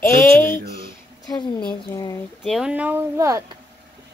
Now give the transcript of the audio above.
A Turtonator. Turtonator. Do no look.